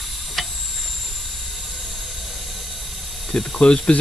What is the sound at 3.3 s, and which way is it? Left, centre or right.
Speech, left.